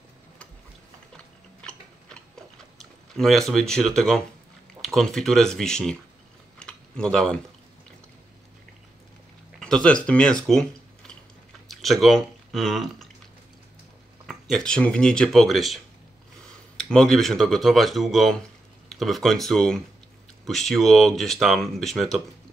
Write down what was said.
No ja sobie dzisiaj do tego konfiturę z wiśni dodałem. To, co jest w tym mięsku, czego, jak to się mówi, nie idzie pogryźć. Moglibyśmy to gotować długo, to by w końcu puściło gdzieś tam, byśmy to.